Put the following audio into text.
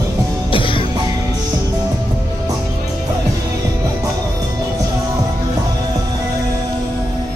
(no speech)